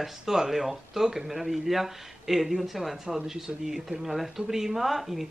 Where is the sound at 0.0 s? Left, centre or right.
Centre.